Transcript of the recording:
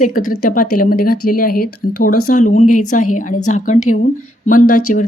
एकत्रित त्या पातेल्यामध्ये घातलेले आहेत आणि थोडंसं हलवून घ्यायचं आहे आणि झाकण ठेवून मंद आचेवर.